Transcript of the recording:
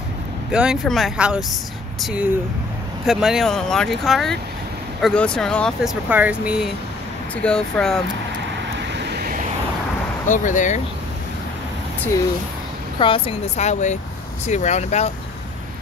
Going from my house to put money on a laundry card or go to an office requires me to go from over there to crossing this highway to the roundabout.